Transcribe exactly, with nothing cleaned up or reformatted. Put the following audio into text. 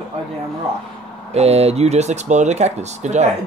A damn rock. And you just exploded a cactus. Good job.